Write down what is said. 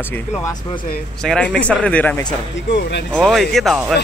Iki lho Mas Bos e. Sing remixer ndi remixer? Iku remixer. Oh, iki to.